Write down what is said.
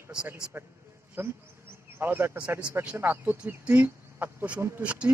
Satisfaction, আলাদা একটা satisfaction, আত্মতৃপ্তি, আত্মসন্তুষ্টি।